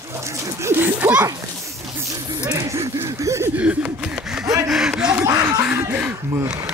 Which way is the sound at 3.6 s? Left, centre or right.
Centre.